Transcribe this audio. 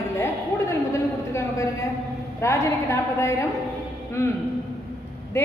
இதில் கூடுதல் முதல் கொடுத்துருக்காங்க பாருங்க. ராஜனுக்கு 40,000.